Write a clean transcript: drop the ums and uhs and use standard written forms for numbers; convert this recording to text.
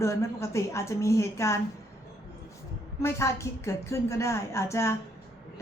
เดินไม่ปกติอาจจะมีเหตุการณ์ ไม่คาดคิดเกิดขึ้นก็ได้ อาจจะ